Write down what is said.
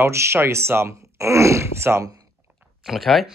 I'll just show you some. Okay.